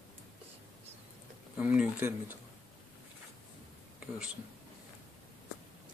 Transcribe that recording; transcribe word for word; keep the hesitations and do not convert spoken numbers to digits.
Ben bunu yüklerim YouTube'a. Görsün.